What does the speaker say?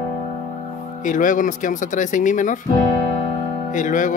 Y luego nos quedamos otra vez en mi menor. Y luego